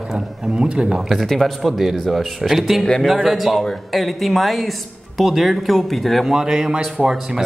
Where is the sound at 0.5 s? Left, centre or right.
Centre.